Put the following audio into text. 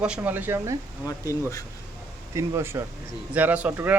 বছর মালয়েশিয়া আপনি? আমার 3 বছর। 3 বছর। জি। যারা চট্টগ্রাম।